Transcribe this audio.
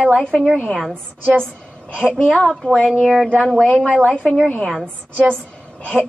Life in your hands. Just hit me up when you're done weighing my life in your hands. Just hit.